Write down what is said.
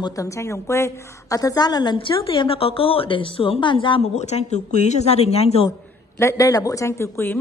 Một tấm tranh đồng quê. Thật ra là lần trước thì em đã có cơ hội để xuống bàn giao một bộ tranh tứ quý cho gia đình nhà anh rồi. Đây là bộ tranh tứ quý.